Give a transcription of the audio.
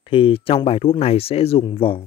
Thì trong bài thuốc này sẽ dùng vỏ.